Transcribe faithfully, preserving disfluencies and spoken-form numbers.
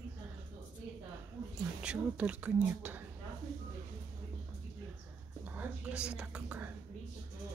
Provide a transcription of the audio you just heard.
Ой, чего только нет. Ой, красота какая.